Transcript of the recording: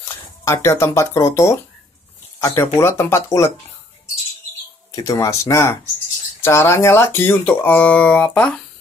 Ada tempat kroto, ada pula tempat ulet. Gitu Mas. Nah, caranya lagi untuk apa?